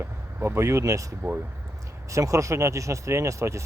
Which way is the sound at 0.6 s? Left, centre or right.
Right.